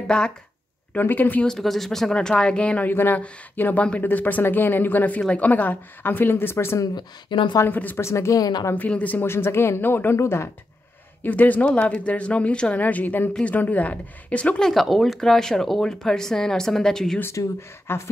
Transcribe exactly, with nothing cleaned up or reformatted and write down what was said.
Back. Don't be confused because this person gonna try again, or you're gonna, you know, bump into this person again and you're gonna feel like, oh my God, I'm feeling this person, you know, I'm falling for this person again, or I'm feeling these emotions again. No, don't do that. If there is no love, if there is no mutual energy, then please don't do that. It's look like an old crush or old person or someone that you used to have.